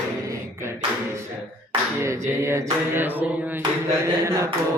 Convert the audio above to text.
Venkatesha జయ జయ జయ హితజన.